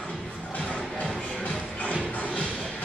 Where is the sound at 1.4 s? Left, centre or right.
Left.